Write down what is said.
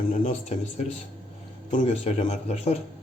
Nasıl temizleriz? Bunu göstereceğim arkadaşlar.